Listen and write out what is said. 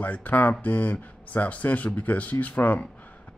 Like Compton, South Central, because she's from